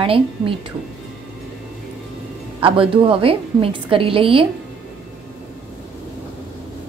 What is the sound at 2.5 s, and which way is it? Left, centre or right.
A woman's voice, centre.